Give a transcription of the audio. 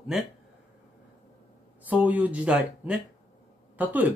ね。そういう時代。ね。例え